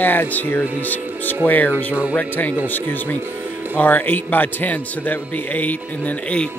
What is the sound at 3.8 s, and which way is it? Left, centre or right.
Speech, left.